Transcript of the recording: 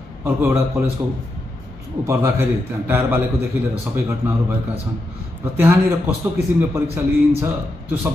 अर्को एउटा कलेजको पर्दाखेरि त्यहाँ टायर बालेकोदेखि लिएर सबै घटनाहरू भएका छन् र त्यहाँनिर कस्तो किसिमले परीक्षा लिइन्छ त्यो सब।